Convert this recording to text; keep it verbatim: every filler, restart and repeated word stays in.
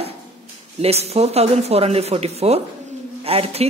Less four thousand four hundred forty four, add three.